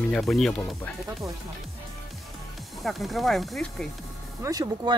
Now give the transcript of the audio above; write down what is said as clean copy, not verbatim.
Меня бы не было бы. Это точно. Так, накрываем крышкой. Ну, еще буквально.